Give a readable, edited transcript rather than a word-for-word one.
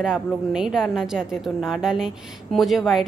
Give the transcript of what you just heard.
आप लोग नहीं डालना चाहते तो ना डालें। मुझे वाइट।